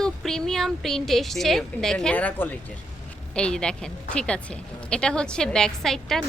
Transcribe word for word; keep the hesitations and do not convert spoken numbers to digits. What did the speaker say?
Premium print এসছে, দেখেন। ন্যাড়া কোয়ালিটির। এই যে দেখেন, ঠিক আছে। এটা হচ্ছে ব্যাক সাইডটা।